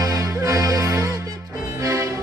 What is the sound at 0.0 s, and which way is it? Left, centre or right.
Music, right.